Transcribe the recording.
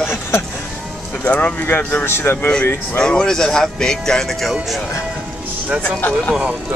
I don't know if you guys ever see that movie. Hey, what is that half-baked guy on the couch? Yeah. That's unbelievable how.